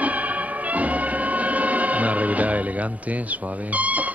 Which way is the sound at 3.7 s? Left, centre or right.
Right.